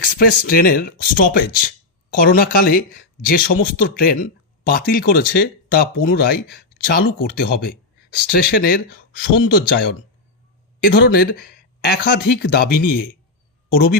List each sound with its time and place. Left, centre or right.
0.0 s speech: left